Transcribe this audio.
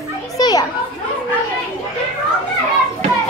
So yeah.